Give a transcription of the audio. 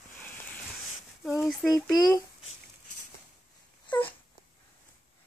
Are you sleepy?